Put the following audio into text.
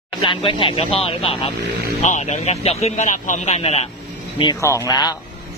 ร้านกล้วยแขกเจ้าพ่อหรือเปล่าครับอ๋อเดี๋ยวขึ้นก็รับพร้อมกันนั่นแหละมีของแล้ว